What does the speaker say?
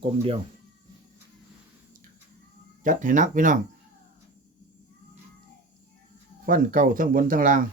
กลมเดียว จัดให้นักพี่น้อง ฟันเก่าทั้งบนทั้งล่าง